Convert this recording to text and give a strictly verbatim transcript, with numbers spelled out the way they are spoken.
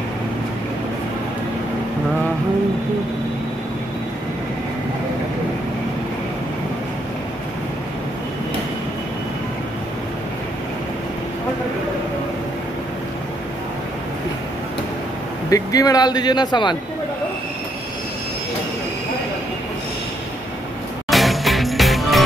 हाँ, डिग्गी में डाल दीजिए ना सामान।